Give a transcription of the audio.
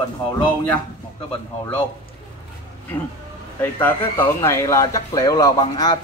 Bình hồ lô nha, một cái bình hồ lô. Thì cái tượng này là chất liệu là bằng.